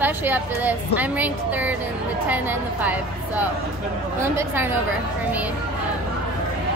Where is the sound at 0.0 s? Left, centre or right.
Centre.